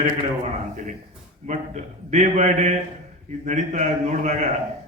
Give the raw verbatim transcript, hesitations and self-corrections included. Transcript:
ಬೇರೆ ಕಡೆ ಹೋಗೋಣ ಅಂತೇಳಿ. But day by day ಇದು ನಡೀತಾ ನೋಡಿದಾಗ.